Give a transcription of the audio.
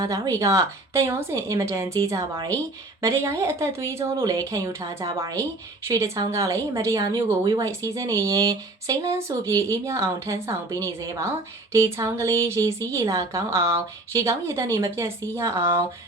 သားတွေကတန်ရောစင်အင်မတန်ကြီးကြပါတယ်။မတ္တရာရဲ့အသက်သွေးကြောလို့လည်းခံယူထားကြပါတယ်။ရွှေတချောင်းကလည်းမတ္တရာမြို့ကိုဝေးဝိုက်စီးဆင်းနေရင်စိမ့်လန်းဆူပြေအေးမြအောင်ထမ်းဆောင်ပေးနေသေးပါ။ဒီချောင်းကလေးရေစည်းရေလာကောင်းအောင်ရေကောင်းရေသန့်တွေမပြတ်စီးရအောင်။